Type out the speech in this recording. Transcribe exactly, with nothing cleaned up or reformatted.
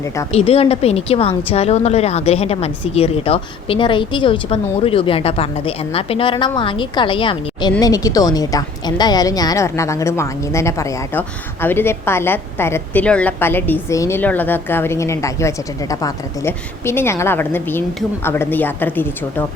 കേട്ടോ. ഇത് കണ്ടപ്പോൾ എനിക്ക് വാങ്ങിച്ചാലോ എന്നുള്ളൊരു ആഗ്രഹം എന്റെ മനസ്സിൽ കയറി കേട്ടോ. പിന്നെ റേറ്റ് ചോദിച്ചപ്പോൾ നൂറ് രൂപയാണ് കേട്ടോ പറഞ്ഞത്. എന്നാൽ പിന്നെ ഒരെണ്ണം വാങ്ങിക്കളയാം ഇനി എന്നെനിക്ക് തോന്നി കേട്ടോ. എന്തായാലും ഞാൻ ഒരെണ്ണം അതങ്ങോട്ട് വാങ്ങിയെന്ന് തന്നെ പറയാം കേട്ടോ. അവരിതേ പല തരത്തിലുള്ള പല ഡിസൈനിലുള്ളതൊക്കെ അവരിങ്ങനെ ഉണ്ടാക്കി വെച്ചിട്ടുണ്ട് കേട്ടോ പാത്രത്തിൽ. പിന്നെ ഞങ്ങൾ അവിടുന്ന് വീണ്ടും അവിടുന്ന് യാത്ര തിരിച്ചു കേട്ടോ.